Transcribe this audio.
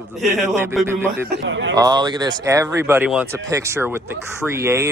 Yeah, little baby. Oh, look at this. Everybody wants a picture with the creator.